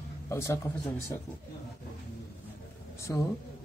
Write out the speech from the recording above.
Of the circumference of a circle. So